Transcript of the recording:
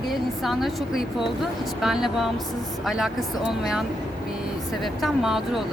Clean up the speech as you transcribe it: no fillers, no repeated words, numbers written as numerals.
Gelen insanlara çok ayıp oldu. Hiç benle bağımsız, alakası olmayan bir sebepten mağdur oldu.